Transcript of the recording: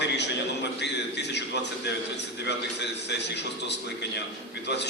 Рішення номер 1029 39 сесії 6 скликання від 20.